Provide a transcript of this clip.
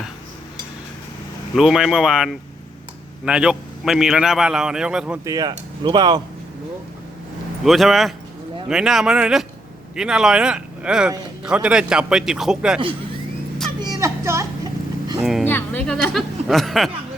รู้ไหมเมื่อวาน นายกไม่มีแล้วนะบ้านเรา นายกรัฐมนตรีอะรู้เปล่า รู้ รู้ใช่ไหม เงยหน้ามาหน่อยนะกินอร่อยนะเออเขาจะได้จับไปติดคุกได้ ดีนะจอย อย่างเลยก็ได้ อย่างเลย